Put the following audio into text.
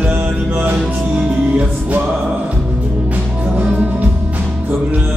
L'animal qui a froid, comme.